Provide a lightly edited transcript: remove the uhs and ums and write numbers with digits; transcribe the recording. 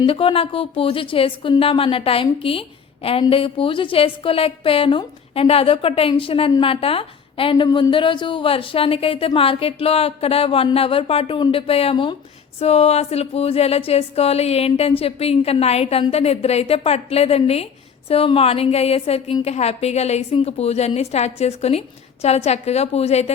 ఎందుకో నాకు పూజ చేసుకుందాం అన్న టైంకి అండ్ పూజ చేసుకోలేకపోయాను. అండ్ అదొక టెన్షన్ అనమాట. అండ్ ముందు రోజు వర్షానికైతే మార్కెట్లో అక్కడ 1 అవర్ పాటు ఉండిపోయాము. సో అసలు పూజ ఎలా చేసుకోవాలి ఏంటి అని చెప్పి ఇంకా నైట్ అంతా నిద్ర అయితే పట్టలేదండి. సో మార్నింగ్ అయ్యేసరికి ఇంకా హ్యాపీగా లేచి ఇంకా పూజ అన్నీ స్టార్ట్ చేసుకుని చాలా చక్కగా పూజ అయితే.